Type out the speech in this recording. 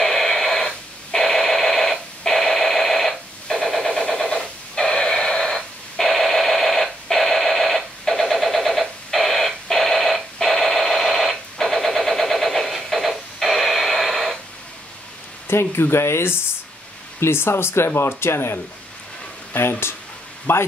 Thank you guys. Please subscribe our channel and bye.